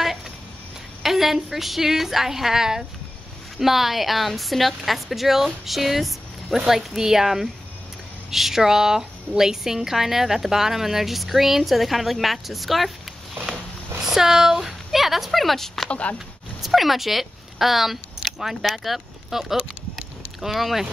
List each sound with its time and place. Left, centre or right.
1.0 s a woman's voice: centre
14.0 s speech: centre
15.9 s speech: left
16.6 s a woman's voice: centre